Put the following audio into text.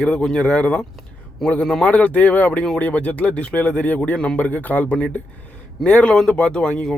கொஞ்சம் ரேரு தான். உங்களுக்கு இந்த மாடுகள் தேவை அப்படிங்கக்கூடிய பட்சத்தில் டிஸ்பிளேல தெரியக்கூடிய நம்பருக்கு கால் பண்ணிவிட்டு நேரில் வந்து பார்த்து வாங்கிக்கோங்க.